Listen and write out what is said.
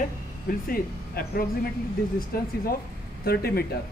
We'll see approximately this distance is of 30 meter.